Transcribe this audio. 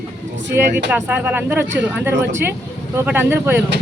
CI గిట్లా sir వాళ్ళందరూ వచ్చారు. అందరు వచ్చి లోపల అందరూ పోయారు.